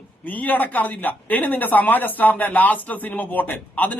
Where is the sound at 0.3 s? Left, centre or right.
Left.